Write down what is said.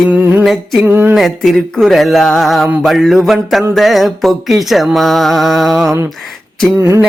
சின்ன சின்ன திருக்குறளாம் வள்ளுவன் தந்த பொக்கிஷமாம். சின்ன.